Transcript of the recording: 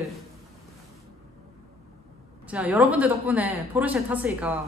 제가 여러분들 덕분에 포르쉐 탔으니까.